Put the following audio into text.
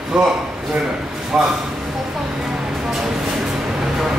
Стоп, время. Мат.